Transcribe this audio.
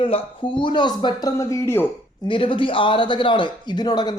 Who knows better എന്ന video നിരവധി ആരാധകരാണ് ഇതിനോടകം.